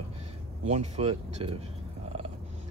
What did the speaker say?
1 foot to